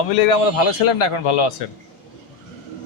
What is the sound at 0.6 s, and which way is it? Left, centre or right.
Speech, left.